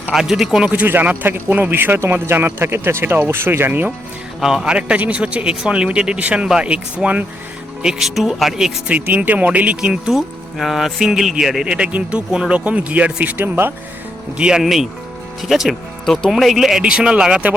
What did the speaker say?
আর যদি কোনো কিছু জানার থাকে, কোনো বিষয় তোমাদের জানার থাকে, তো সেটা অবশ্যই জানিও। আরেকটা জিনিস হচ্ছে X1 limited edition বা X1, X2 আর X3 তিনটে মডেলই কিন্তু সিঙ্গেল গিয়ারের। এটা কিন্তু কোনো রকম গিয়ার সিস্টেম বা গিয়ার নেই, ঠিক আছে? তো তোমরা এগুলো অ্যাডিশনাল লাগাতে পারো।